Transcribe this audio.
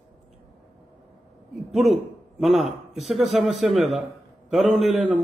ఇప్పుడు మన ఇసుక సమస్య మీద గౌరవనీయులైన